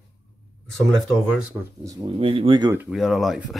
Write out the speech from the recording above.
Some leftovers, but we're good, we are alive.